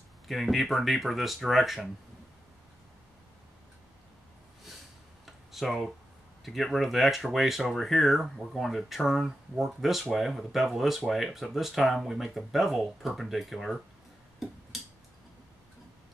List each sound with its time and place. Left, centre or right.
0.3 s speech: centre
5.2 s tick-tock: centre
6.4 s speech: centre